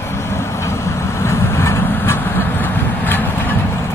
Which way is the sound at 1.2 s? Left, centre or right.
Left.